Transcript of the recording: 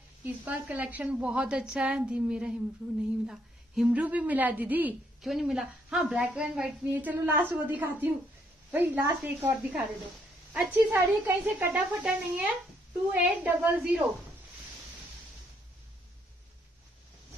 इस बार कलेक्शन बहुत अच्छा है। दी मेरा हिमरू नहीं मिला, हिमरू भी मिला दीदी, क्यों नहीं मिला? हाँ black and white नहीं है, चलो लास्ट वो दिखाती हूँ भाई, लास्ट एक और दिखा दे दो। अच्छी साड़ी, कहीं से कटा फटा नहीं है। 2800।